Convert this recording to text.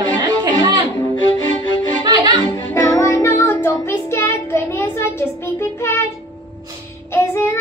นะแข็งแรง ไปนะ Now I know, don't be scared. Great is right, just be prepared. Isn't